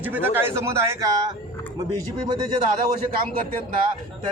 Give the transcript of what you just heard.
बीजेपीचा काही संबंध आहे का? मग बीजेपीमध्ये जे 10-10 वर्ष काम करतात ना.